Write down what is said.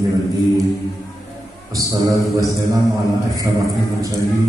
Wassalatu wassalamu ala asyrafil mursalin.